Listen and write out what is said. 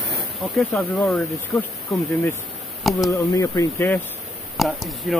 Okay, so as we've already discussed, it comes in this lovely little neoprene case that is, you know,